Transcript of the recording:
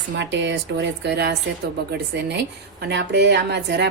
માટે સ્ટોરેજ કર્યા હશે તો બગડશે નહીં. અને આપણે આમાં જરા